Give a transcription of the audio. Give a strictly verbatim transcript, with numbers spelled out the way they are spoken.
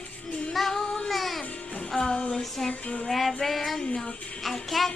Moment, always and forever. No, I can't.